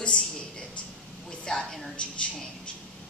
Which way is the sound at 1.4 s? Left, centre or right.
Centre.